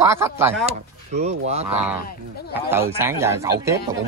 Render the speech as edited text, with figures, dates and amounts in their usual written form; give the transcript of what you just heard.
Quá khách rồi. Khứa quá trời. Khách từ sáng giờ cậu tiếp rồi cũng.